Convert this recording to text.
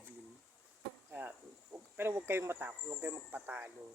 Kaya, pero huwag kayong matakot, huwag kayong magpatalo.